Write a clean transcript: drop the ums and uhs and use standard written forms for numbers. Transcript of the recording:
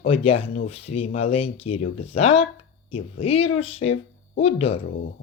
Одягнув свій маленький рюкзак і вирушив у дорогу.